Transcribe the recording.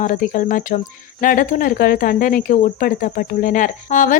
சாரதிகள் மற்றும் நடத்துனர்கள் தண்டனைக்கு உட்படுத்தப்பட்டுள்ளனர். அவர்.